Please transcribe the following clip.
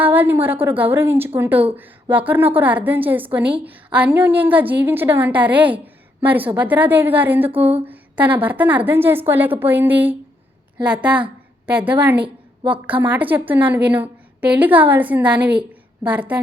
భావాల్ని మరొకరు గౌరవించుకుంటూ ఒకరినొకరు అర్థం చేసుకొని అన్యోన్యంగా జీవించడం అంటారే. మరి సుభద్రాదేవి గారు ఎందుకు తన భర్తను అర్థం చేసుకోలేకపోయింది? లత, పెద్దవాణ్ణి, ఒక్క మాట చెప్తున్నాను విను. పెళ్లి కావాల్సిన దానివి. భర్త.